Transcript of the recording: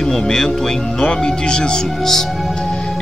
Momento, em nome de Jesus.